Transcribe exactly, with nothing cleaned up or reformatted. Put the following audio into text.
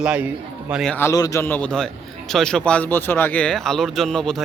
লাই মানে আলোর জন্য বোধ হয় ছয়শো পাঁচ বছর আগে আলোর জন্য বোধ।